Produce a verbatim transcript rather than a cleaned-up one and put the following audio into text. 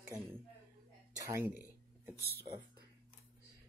Fucking tiny. It's a